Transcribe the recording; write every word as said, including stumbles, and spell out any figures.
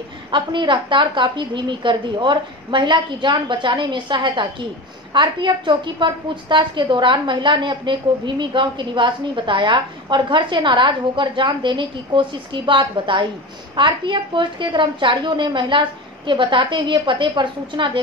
अपनी रफ्तार काफी धीमी कर दी और महिला की जान बचाने में सहायता की। आरपीएफ चौकी पर पूछताछ के दौरान महिला ने अपने को भीमी गांव की निवासिनी बताया और घर से नाराज होकर जान देने की कोशिश की बात बताई। आरपीएफ पोस्ट के कर्मचारियों ने महिला के बताते हुए पते पर सूचना।